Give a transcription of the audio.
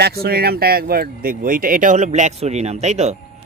Black সুরিনামটা একবার দেখবো। এটা হলো ব্ল্যাক সুরিনাম, তাই তো?